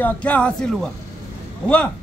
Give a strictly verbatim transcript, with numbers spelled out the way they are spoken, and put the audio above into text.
क्या हासिल हुआ? हुआ।